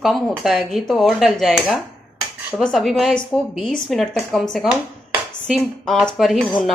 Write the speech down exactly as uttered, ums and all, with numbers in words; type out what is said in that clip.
कम होता है घी तो और डल जाएगा। तो बस अभी मैं इसको बीस मिनट तक कम से कम सिम आंच पर ही भूनना।